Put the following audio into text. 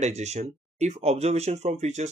If observations from features